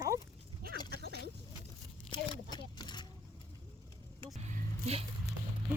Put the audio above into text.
Yeah, I'm helping. Carrying the bucket.